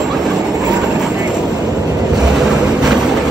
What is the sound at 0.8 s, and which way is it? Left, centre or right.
Vehicle, centre.